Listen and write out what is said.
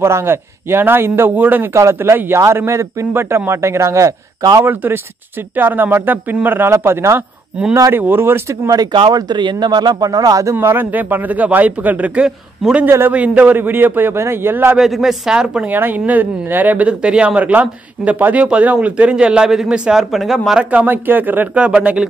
போகிறாங்க. ஏன்னா இந்த ஊரடங்கு காலத்தில் யாருமே அதை பின்பற்ற மாட்டேங்கிறாங்க. காவல்துறை ஸ்ட்ரிக்டாக இருந்தால் மட்டும் தான் பின்பற்றனால பார்த்தீங்கன்னா முன்னாடி ஒரு வருஷத்துக்கு முன்னாடி காவல்துறை எந்த மாதிரிலாம் பண்ணாலும் அது மாதிரிலாம் இந்த டைம் பண்ணுறதுக்கு வாய்ப்புகள் இருக்குது. முடிஞ்ச அளவு இந்த ஒரு வீடியோ பதிவு பார்த்தீங்கன்னா எல்லா பேத்துக்குமே ஷேர் பண்ணுங்க. ஏன்னா இன்னும் நிறைய பேத்துக்கு தெரியாமல் இருக்கலாம். இந்த பதிவு பார்த்தீங்கன்னா உங்களுக்கு தெரிஞ்ச எல்லா பேத்துக்குமே ஷேர் பண்ணுங்க. மறக்காம கீழே ரெட் கலர் பட்டனை கிளிக்.